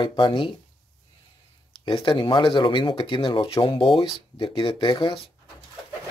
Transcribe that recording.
Pani. Este animal es de lo mismo que tienen los John Boys de aquí de Texas.